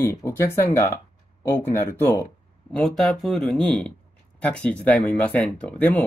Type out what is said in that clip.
お客さんが多くなると、モータープールにタクシー1台もいませんと。でも、